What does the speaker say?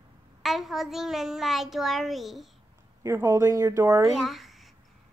I'm holding my dory. You're holding your dory? Yeah.